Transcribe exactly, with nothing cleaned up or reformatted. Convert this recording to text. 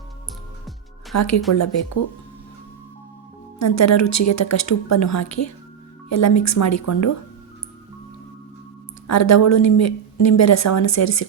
ಹಾಕಿಕೊಳ್ಳಬೇಕು. ನಂತರ ರುಚಿಗೆ ತಕ್ಕಷ್ಟು ಉಪ್ಪನ್ನು ಹಾಕಿ ಎಲ್ಲ ಮಿಕ್ಸ್ ಮಾಡಿಕೊಂಡು ಅರ್ಧ ಹೋಳು ನಿಂಬೆ ನಿಂಬೆ ರಸವನ್ನು ಸೇರಿಸಿ.